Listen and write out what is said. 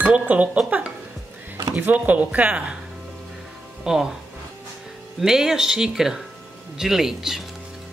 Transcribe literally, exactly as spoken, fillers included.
Vou colocar, opa! E vou colocar, ó, meia xícara de leite.